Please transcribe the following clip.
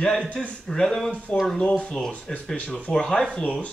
Yeah, it is relevant for low flows, especially. For high flows,